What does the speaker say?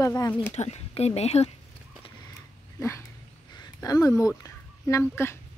Vàng Bình Thuận, cây bé hơn. Đây. Mã 11, 5 cây.